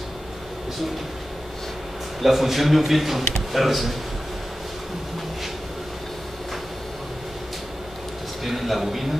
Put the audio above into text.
Es la función de un filtro RC. Entonces tienen la bobina.